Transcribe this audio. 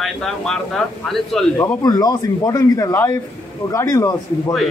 लायता, मारता आनी चल्ले. बाबा, पूण लॉस इम्पॉर्टंट कितें, लायफ गाडी लॉस इम्पॉर्टंट?